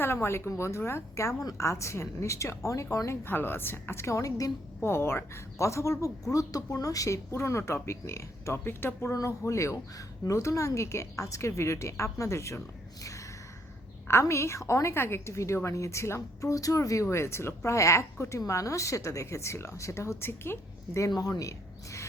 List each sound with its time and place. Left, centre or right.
0.0 s a woman's voice: left
3.2 s speech: left
4.8 s a woman's voice: left
9.1 s a woman's voice: left
21.2 s speech: left